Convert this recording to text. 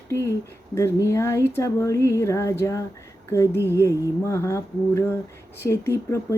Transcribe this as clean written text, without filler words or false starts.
धरणी आईचा बळी राजा. कधी येई महापूर शेती.